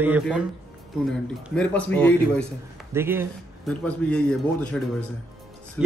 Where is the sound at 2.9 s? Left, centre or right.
Centre.